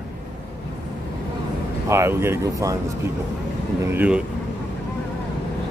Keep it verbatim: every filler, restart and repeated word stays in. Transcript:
All right, we gotta go find these people. We're gonna do it.